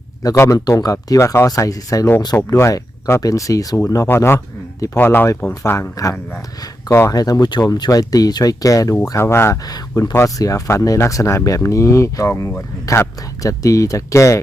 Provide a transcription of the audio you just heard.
แล้วก็มันตรงกับที่ว่าเขาเอาใส่โลงศพด้วย ก็เป็น 40 เนาะพ่อเนาะ อืม ที่พ่อเล่าให้ผมฟังครับ นั่นละ ก็ให้ท่านผู้ชมช่วยตีช่วยแก้ดูครับว่า คุณพ่อเสือฝันในลักษณะแบบนี้ ตองงวดนี่ ครับ จะตีจะแก้